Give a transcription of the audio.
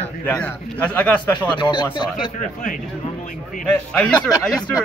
Yeah. I got a special on normal and saw it. That's my favorite play, just normaling Phoenix. I used to.